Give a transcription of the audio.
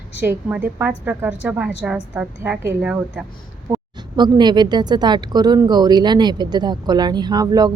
शेकमध्ये 5 प्रकारच्या भाज्या असतात, ह्या केल्या होत्या. मग नैवेद्याचं ताट करून गौरीला नैवेद्य दाखवला आणि हा व्लॉग.